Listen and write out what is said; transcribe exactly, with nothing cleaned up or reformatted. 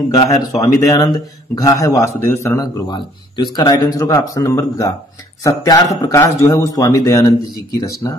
गा है स्वामी दयानंद, घा है वासुदेव शरण अग्रवाल। तो इसका राइट आंसर होगा ऑप्शन नंबर गा। सत्यार्थ प्रकाश जो है वो स्वामी दयानंद जी की रचना।